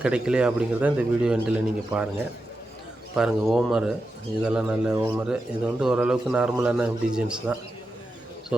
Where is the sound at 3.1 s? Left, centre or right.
Centre.